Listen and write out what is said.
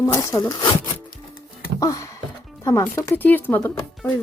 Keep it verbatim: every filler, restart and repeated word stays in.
Açalım. Ah, tamam, çok kötü yırtmadım. O yüzden.